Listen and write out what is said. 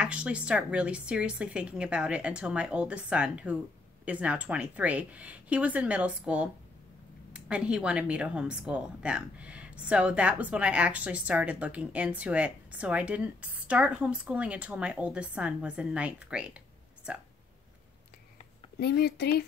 Actually start really seriously thinking about it until my oldest son, who is now 23, he was in middle school and he wanted me to homeschool them. So that was when I actually started looking into it. So I didn't start homeschooling until my oldest son was in 9th grade. So, Name your three.